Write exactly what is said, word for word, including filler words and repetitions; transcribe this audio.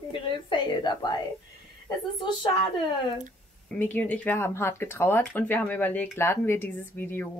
Grill-Fail dabei. Es ist so schade. Miki und ich, wir haben hart getrauert und wir haben überlegt, laden wir dieses Video